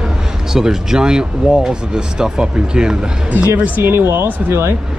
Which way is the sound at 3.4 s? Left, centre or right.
Right.